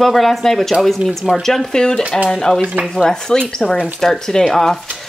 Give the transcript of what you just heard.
Over last night, which always means more junk food and always means less sleep. So we're going to start today off